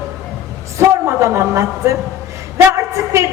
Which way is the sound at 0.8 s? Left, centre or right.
Right.